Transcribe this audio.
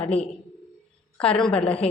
கரும்பலகை.